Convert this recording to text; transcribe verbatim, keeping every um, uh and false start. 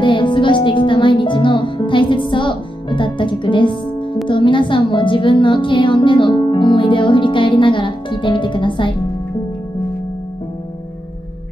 で過ごしてきた毎日の大切さを歌った曲です。と皆さんも自分の軽音での思い出を振り返りながら聴いてみてください。